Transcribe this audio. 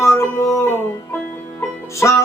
কর্ম।